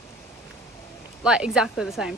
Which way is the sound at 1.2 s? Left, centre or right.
Centre.